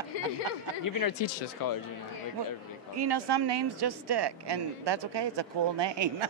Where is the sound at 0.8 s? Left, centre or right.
Left.